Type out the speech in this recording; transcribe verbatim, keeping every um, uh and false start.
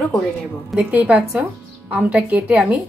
করে নেব। দেখতেই পাচ্ছ আমটা কেটে আমি।